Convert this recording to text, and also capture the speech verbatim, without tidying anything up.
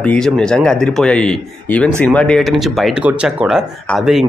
BGM నిజంగా అదిరిపోయాయి. Even cinema theatre నుంచి బయటకు వచ్చాక కూడా అవే.